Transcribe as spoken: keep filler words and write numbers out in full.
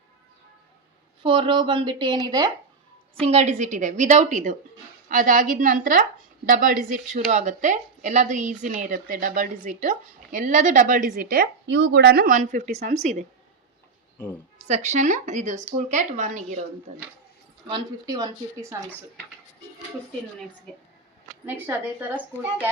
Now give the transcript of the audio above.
Four rho ಬಂದ್ಬಿಟ್ಟು ಏನಿದೆ single digit ಇದೆ ವಿದೌಟ್ ಇದು ಅದಾಗಿದ ನಂತರ ಡಬಲ್ ಡಿಜಿಟ್ ಶುರು ಆಗುತ್ತೆ ಎಲ್ಲದು ಈಸಿನೇ ಇರುತ್ತೆ ಡಬಲ್ ಡಿಜಿಟು ಎಲ್ಲದು ಡಬಲ್ ಡಿಜಿಟೇ ಇವು ಕೂಡ one fifty sums ಇದೆ ಹ್ಞೂ ಸೆಕ್ಷನ್ ಇದು school cat ಒನ್ನಿಗಿರೋವಂಥದ್ದು one fifty one fifty sums fifteen ಮಿನಿಟ್ಸ್ಗೆ next ಅದೇ ಥರ ಸ್ಕೂಲ್ ಕ್ಯಾಟ್.